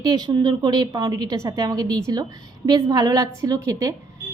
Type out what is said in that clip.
সুন্দর করে পাউরুটিটার সাথে আমাকে দিয়েছিল, বেশ ভালো লাগছিল খেতে।